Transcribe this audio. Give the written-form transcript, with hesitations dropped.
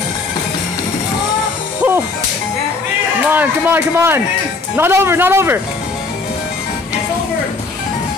Oh. Come on, come on, come on. Not over, not over. It's over.